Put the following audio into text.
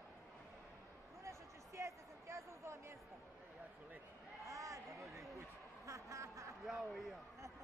Krunaš, hoćeš sjest, da sam ti ja zauzela mjesto? Ne, ja ću leći. A, Da dođem kući. Jao i ja.